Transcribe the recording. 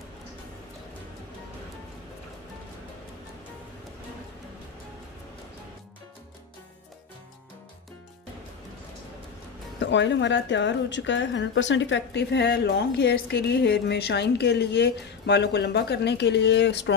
तो ऑयल हमारा तैयार हो चुका है, 100% इफ़ेक्टिव है लॉन्ग हेयर्स के लिए, हेयर में शाइन के लिए, बालों को लंबा करने के लिए, स्ट्रॉन्ग।